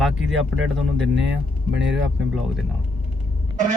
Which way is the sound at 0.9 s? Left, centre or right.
Right.